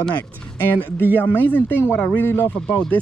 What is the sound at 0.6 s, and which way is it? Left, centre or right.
Speech, left.